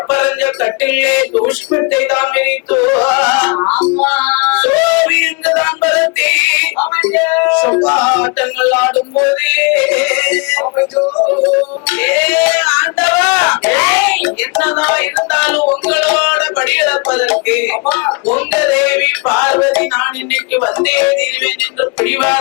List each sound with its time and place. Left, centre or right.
0.1 s music: left